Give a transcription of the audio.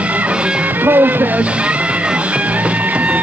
Cold fish.